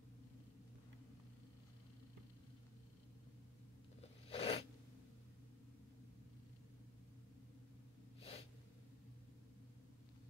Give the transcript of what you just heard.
(no speech)